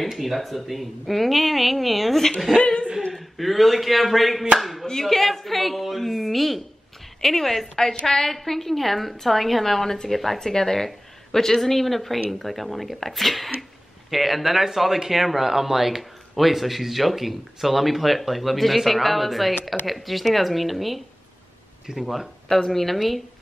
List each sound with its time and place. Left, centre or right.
0.0 s a man's voice: centre
2.6 s speech: left
3.1 s a man's voice: centre
4.8 s a man's voice: centre
7.2 s a woman's voice: centre
10.4 s a woman's voice: centre
22.7 s a man's voice: centre